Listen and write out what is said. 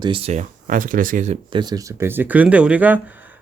있어요. Isosceles. 그런데 우리가